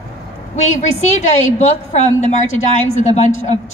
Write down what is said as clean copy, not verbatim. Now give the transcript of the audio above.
We received a book from the March of Dimes with a bunch of